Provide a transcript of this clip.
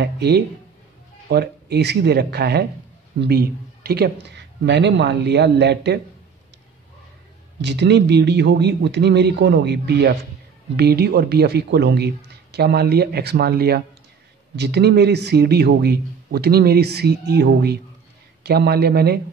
ए और AC दे रखा है बी, ठीक है। मैंने मान लिया लेट जितनी BD होगी उतनी मेरी कौन होगी, BF। BD और BF equal होंगी, क्या मान लिया, एक्स मान लिया। जितनी मेरी CD होगी उतनी मेरी CE होगी, क्या मान लिया मैंने,